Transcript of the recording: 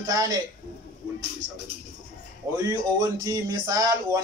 Taande. O wonti misal wonande fof. O wi o wonti misal.